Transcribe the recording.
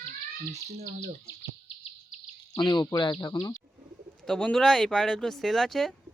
মিষ্টি না হলেও। অনেক ওপরে আছে এখনো। তো বন্ধুরা, এই পায়রা দুটো সেল আছে।